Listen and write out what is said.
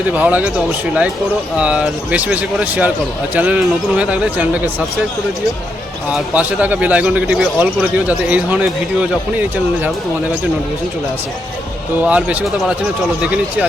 যদি ভালো লাগে তো অবশ্যই লাইক করো আর বেশি বেশি করে শেয়ার করো। আর চ্যানেলে নতুন হয়ে থাকলে চ্যানেলটাকে সাবস্ক্রাইব করে দিও আর পাশে থাকা বেল আইকনটাকে টিপে অল করে দিও, যাতে এই ধরনের ভিডিও যখনই এই চ্যানেলে যাবো তোমাদের কাছে নোটিফিকেশন চলে আসে। তো আর বেশি কথা বাড়াচ্ছি না, চলো দেখে নিচ্ছি।